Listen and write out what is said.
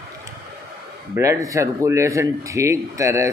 Blood circulation ठीक तरह।